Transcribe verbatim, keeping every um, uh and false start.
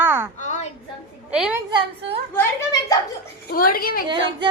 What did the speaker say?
Exams. ఏం exams? Word game exams. Word game exam.